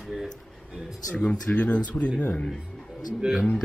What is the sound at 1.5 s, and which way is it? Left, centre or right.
Speech, left.